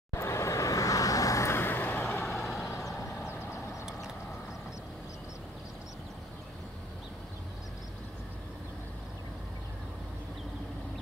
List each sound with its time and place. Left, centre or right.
0.1 s vehicle: left
1.5 s vehicle: left
2.3 s vehicle: centre
3.2 s vehicle: left